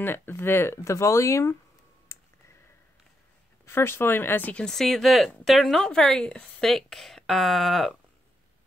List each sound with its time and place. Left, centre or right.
0.0 s speech: left
2.1 s clicking: left
3.6 s speech: left
4.6 s speech: centre
6.7 s speech: centre